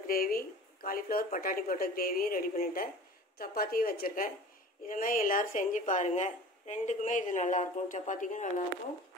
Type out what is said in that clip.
Gravy, cauliflower பட்டாணி போட்ட கிரேவியும் ரெடி பண்ணிட்டேன். சப்பாத்தியும் வச்சுருக்கேன். இதை மாதிரி எல்லோரும் செஞ்சு பாருங்கள். ரெண்டுக்குமே இது நல்லாயிருக்கும், சப்பாத்திக்கும் நல்லாயிருக்கும்.